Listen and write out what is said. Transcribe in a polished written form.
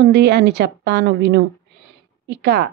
అని చెప్తాను విను. ఇక.